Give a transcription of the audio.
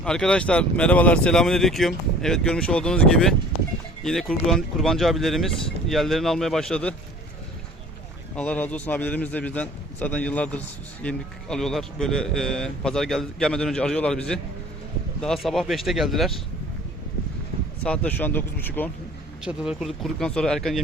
Arkadaşlar merhabalar, selamünaleyküm. Evet, görmüş olduğunuz gibi yine kurbancı abilerimiz yerlerini almaya başladı. Allah razı olsun, abilerimiz de bizden zaten yıllardır yemlik alıyorlar. Böyle pazar gelmeden önce arıyorlar bizi. Daha sabah 5'te geldiler. Saat de şu an 9.30-10. Çadırları kurduktan sonra erken.